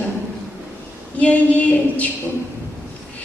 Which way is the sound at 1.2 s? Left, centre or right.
Left.